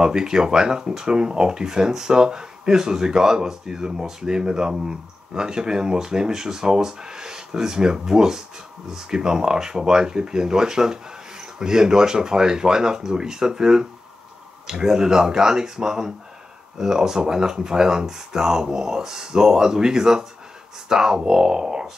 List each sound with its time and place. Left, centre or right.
0.0 s speech: centre